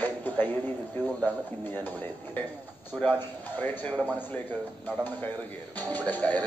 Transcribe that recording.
എനിക്ക് കയ്യടി കിട്ടിയതുകൊണ്ടാണ് ഇന്ന് ഞാൻ ഇവിടെ എത്തിയത്. സുരാജ് പ്രേക്ഷകരുടെ മനസ്സിലേക്ക് നടന്നു കയറുകയായിരുന്നു. ഇവിടെ കയറി.